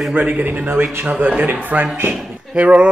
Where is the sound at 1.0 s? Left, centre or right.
Right.